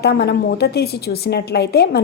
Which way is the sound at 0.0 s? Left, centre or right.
Left.